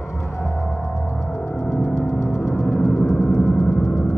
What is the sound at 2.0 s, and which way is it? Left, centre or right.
Music, left.